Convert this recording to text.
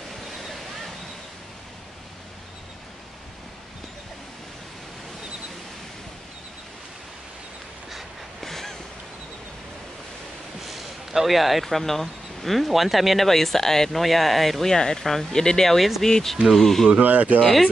Oh, yeah, hide from now. One time you never used to hide. No, yeah, hide. Where you hide from? You did there Waves Beach? No, no, I can't. Eh?